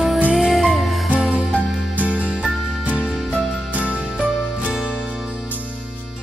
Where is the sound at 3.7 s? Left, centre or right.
Right.